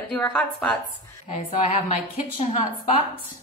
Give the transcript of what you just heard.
Do our hotspots. Okay, so I have my kitchen hotspot.